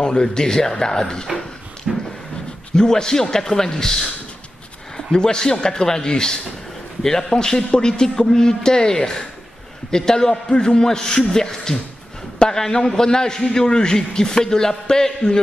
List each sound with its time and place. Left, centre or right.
0.0 s a man's voice: left
1.9 s a sound: centre
2.7 s a man's voice: left